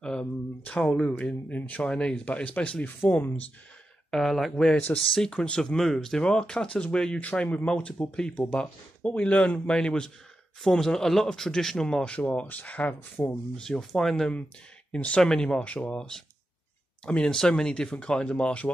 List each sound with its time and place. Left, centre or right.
0.0 s a sound: centre
0.7 s speech: centre
1.2 s speech: left
3.0 s speech: left
4.1 s speech: centre
4.7 s speech: centre
8.4 s speech: left
12.4 s speech: left
13.2 s speech: left
13.6 s speech: centre
14.9 s speech: centre
15.6 s speech: left
17.0 s speech: centre